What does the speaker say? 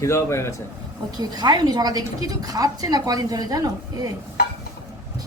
খিদেও পেয়ে গেছে। ও কি খায়নি সকাল থেকে, কিছু খাচ্ছে না কদিন ধরে জানো এ।